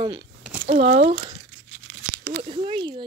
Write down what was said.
Hello? Who are you?